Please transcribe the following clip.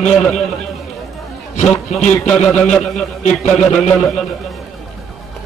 दंगल, एकता का दंगल, एकता का दंगल।